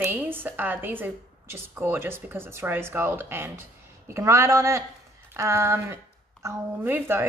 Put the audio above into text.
These are just gorgeous because it's rose gold and you can write on it. I'll move those.